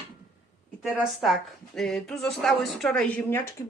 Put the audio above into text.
I teraz tak, tu zostały z wczoraj ziemniaczki.